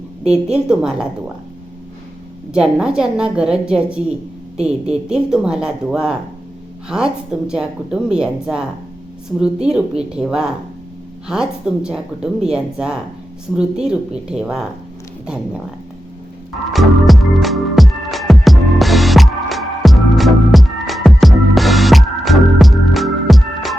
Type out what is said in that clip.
देतील तुम्हाला दुवा. ज्यांना ज्यांना गरज ज्याची ते देतील तुम्हाला दुवा. हाच तुमच्या कुटुंबियांचा स्मृतिरूपी ठेवा. हाच तुमच्या कुटुंबियांचा स्मृतिरूपी ठेवा. धन्यवाद.